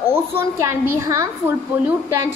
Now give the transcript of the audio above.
Ozone can be harmful pollutant.